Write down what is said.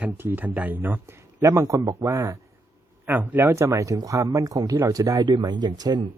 ทันทีทันใดเนาะและบางคนบอกว่า อ้าวแล้วจะหมายถึงความมั่นคงที่เราจะได้ด้วยไหมอย่างเช่น